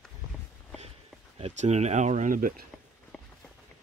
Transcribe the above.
That's in an hour and a bit.